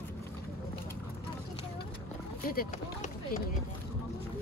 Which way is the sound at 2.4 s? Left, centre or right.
Left.